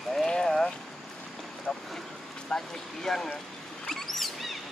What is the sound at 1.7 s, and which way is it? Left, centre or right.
Boat, centre.